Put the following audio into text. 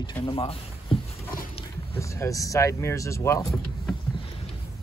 Turn them off. This has side mirrors as well.